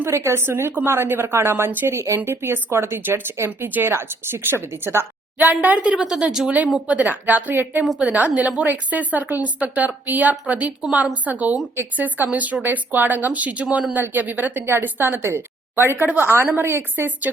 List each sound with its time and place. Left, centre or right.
0.0 s a woman's voice: right; by 6.5 s centre
6.8 s a woman's voice: centre